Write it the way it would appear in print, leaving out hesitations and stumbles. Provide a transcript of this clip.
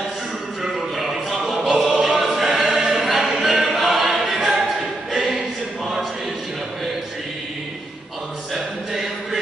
Two turtle doves on the boar's head, happy Merry Ancient partridge in a pear tree. On the seventh day of